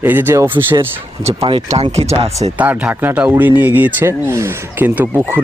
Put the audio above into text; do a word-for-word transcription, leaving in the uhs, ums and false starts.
এই যে যে অফিসের যে পানির টাঙ্কিটা আছে তার ঢাকনাটা উড়িয়ে নিয়ে গিয়েছে, কিন্তু পুকুর।